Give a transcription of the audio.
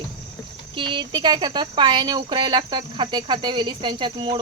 की ते काय करतात, पायाने उकरायला लागतात, खाते खाते वेळीच त्यांच्यात मोड.